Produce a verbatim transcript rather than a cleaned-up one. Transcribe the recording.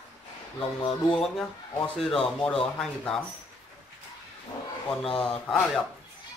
Dòng đua bác nhá, o xê rờ model hai nghìn tám. Còn khá là đẹp.